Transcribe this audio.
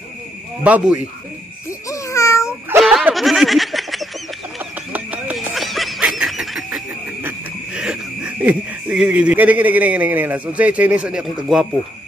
Baboy. Ihaw. Sige, sige, sige. Kini, kini, kini, kini, kini. Last. Unsay Chinese ani akong kagwapo?